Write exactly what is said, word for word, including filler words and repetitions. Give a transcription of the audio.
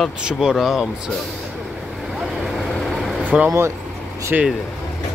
Düşüb ora hamısı. Framo şeydir.